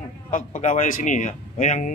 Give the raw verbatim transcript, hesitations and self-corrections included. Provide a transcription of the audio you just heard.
Pegawai sini ya, yang.